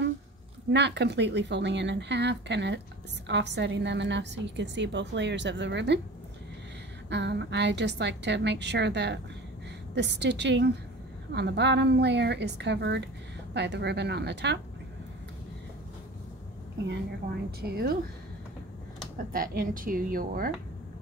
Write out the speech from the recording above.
Not completely folding it in half, kind of offsetting them enough so you can see both layers of the ribbon. I just like to make sure that the stitching on the bottom layer is covered by the ribbon on the top. And you're going to put that into your